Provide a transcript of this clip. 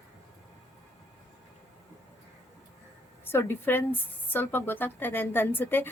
So difference ಸ್ವಲ್ಪ ಗೊತ್ತಾಗ್ತಾ ಇದೆ ಅಂತ ಅನಿಸುತ್ತೆ.